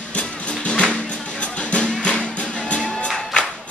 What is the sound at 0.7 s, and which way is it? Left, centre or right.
Music, left.